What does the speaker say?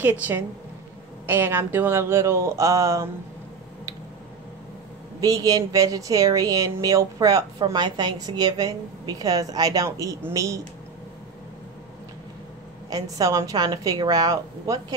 Kitchen, and I'm doing a little vegan, vegetarian meal prep for my Thanksgiving because I don't eat meat. And so I'm trying to figure out what can